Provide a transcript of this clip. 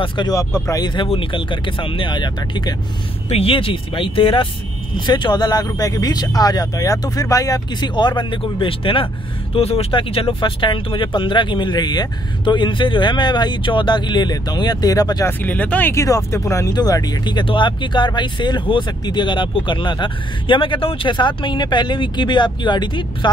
का जो आपका प्राइस है वो निकल करके सामने आ जाता, ठीक है। तो ये चीज़ थी भाई, 13 से 14 लाख रुपए के बीच आ जाता है। या तो फिर भाई आप किसी और बंदे को भी बेचते ना, तो सोचता कि चलो फर्स्ट हैंड तो मुझे 15 की मिल रही है, तो इनसे जो है मैं भाई 14 की ले लेता हूँ या 13.50 की ले लेता हूँ, एक ही दो हफ्ते पुरानी तो गाड़ी है, ठीक है। तो आपकी कार भाई सेल हो सकती थी अगर आपको करना था। या मैं कहता हूँ 6-7 महीने पहले भी की भी आपकी गाड़ी थी,